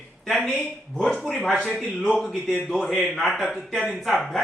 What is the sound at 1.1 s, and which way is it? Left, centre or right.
Speech, centre.